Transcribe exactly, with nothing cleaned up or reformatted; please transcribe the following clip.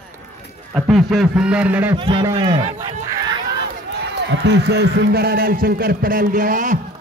अतिशय सुंदर लढत चालू आहे. अतिशय सुंदर अडल शंकर पडेल देवा.